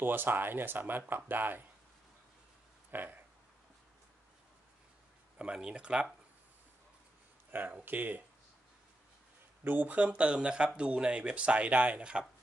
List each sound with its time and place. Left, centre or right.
0.0 s speech: right
2.9 s speech: right
5.4 s speech: centre
7.8 s speech: right
9.7 s speech: right